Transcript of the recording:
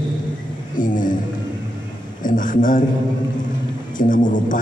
Είναι ένα χνάρι και ένα μονοπάτι.